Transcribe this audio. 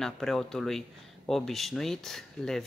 Preotului obișnuit,